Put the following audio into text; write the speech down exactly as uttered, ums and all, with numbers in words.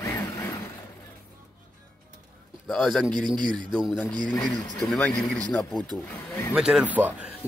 Awa eza Ngiringiri, donc na Ngiringiri tomema Ngiringiri tina poto. Maître Alpha.